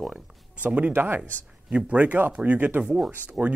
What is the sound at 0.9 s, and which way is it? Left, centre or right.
Speech, right.